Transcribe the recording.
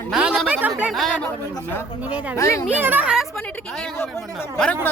நீங்க போய் கம்ப்ளைண்ட் பண்ணுங்க. இல்ல, நீங்க தான் ஹராஸ் பண்ணிட்டு இருக்கீங்க. வரக்கூடாது.